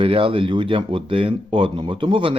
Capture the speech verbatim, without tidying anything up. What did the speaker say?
Довіряли людям один одному. Тому вони